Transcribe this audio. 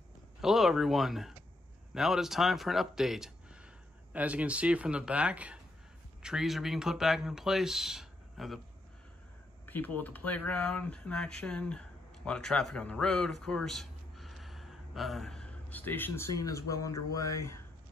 Hello everyone. Now it is time for an update. As you can see from the back, trees are being put back in place. I have the people at the playground in action. A lot of traffic on the road, of course. Station scene is well underway.